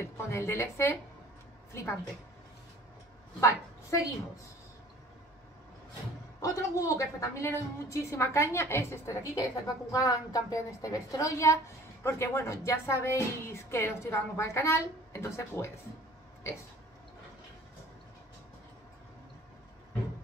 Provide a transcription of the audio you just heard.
Con el DLC, flipante. Vale, seguimos. Otro juego que también le doy muchísima caña es este de aquí, que es el Bakugan Campeones de Vestroia. Porque bueno, ya sabéis que lo estoy grabando para el canal, entonces pues, eso.